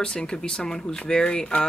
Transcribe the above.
Person could be someone who's very